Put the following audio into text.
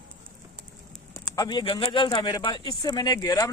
अब ये गंगा जल था मेरे पास, इससे मैंने घेरा।